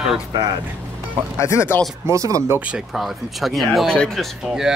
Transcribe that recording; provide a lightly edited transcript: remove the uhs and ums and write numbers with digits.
Hurts bad. I think that's also mostly from the milkshake, probably from chugging a milkshake. Yeah, I'm just full. Yeah.